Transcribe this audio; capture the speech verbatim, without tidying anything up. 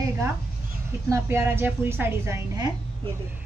रहेगा। इतना प्यारा जयपुरी सा डिजाइन है, ये देखो।